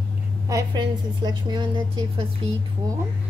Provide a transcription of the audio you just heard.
Hi friends, it's Lakshmi Ondaatjie for Sweet Home.